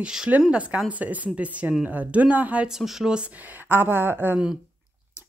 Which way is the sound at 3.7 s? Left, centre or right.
Right.